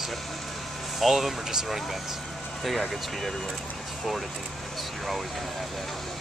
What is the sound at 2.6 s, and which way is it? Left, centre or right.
Speech, centre.